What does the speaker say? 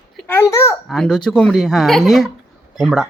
अंडूची कोंबडी. हा, आणि हे कोंबडा.